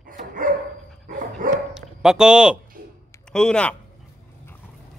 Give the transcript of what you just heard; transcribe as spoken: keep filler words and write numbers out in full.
Parker, hư nào.